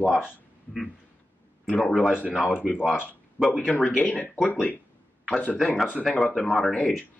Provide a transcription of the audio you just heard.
Lost. Mm-hmm. We don't realize the knowledge we've lost, but we can regain it quickly. That's the thing. That's the thing about the modern age.